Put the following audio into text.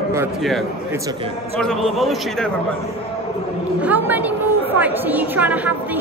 But yeah, it's okay. Можно было получше, и так нормально. How many more fights are you trying to have this